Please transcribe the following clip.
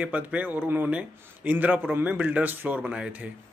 के पद पे, और उन्होंने इंदिरापुरम में बिल्डर्स फ्लोर बनाए थे।